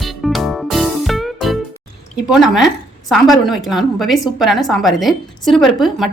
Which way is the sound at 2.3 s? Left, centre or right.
Centre.